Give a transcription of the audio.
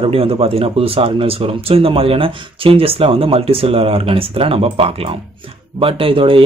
மறுபடியும் வந்து பார்த்தீங்கன்னா புதுசாக ஆர்கனல்ஸ் வரும். ஸோ இந்த மாதிரியான சேஞ்சஸ்லாம் வந்து மல்டி செல்லுலர் ஆர்கானிசத்தில் நம்ம பார்க்கலாம். பட் இதோட